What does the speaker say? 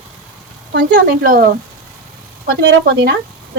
కొంచెం దీంట్లో కొత్తిమీర, పుదీనా.